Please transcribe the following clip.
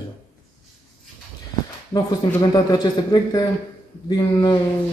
Nu au fost implementate aceste proiecte din